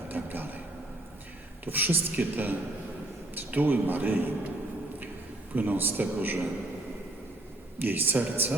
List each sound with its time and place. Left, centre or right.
0.1 s a sound: right
1.6 s a man's voice: right
5.5 s a man's voice: right
7.8 s a man's voice: right